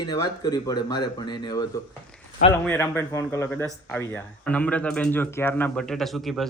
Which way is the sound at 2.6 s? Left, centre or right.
Centre.